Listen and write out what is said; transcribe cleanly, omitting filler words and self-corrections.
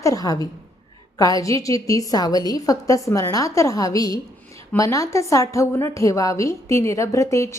राहावी. काळजीची ती सावली फक्त स्मरणात राहावी. मनात साठवून ठेवावी ती निरभ्रतेची.